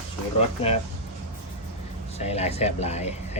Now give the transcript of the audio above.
ชูรสนะครับ ใส่หลายแซ่บหลาย